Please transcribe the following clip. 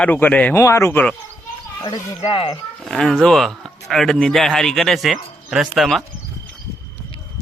સારું કરે, હું સારું કરો? અડદની દાળ. જુઓ, અડદની દાળ સારી કરે છે રસ્તામાં.